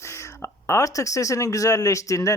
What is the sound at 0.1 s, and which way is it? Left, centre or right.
Speech, left.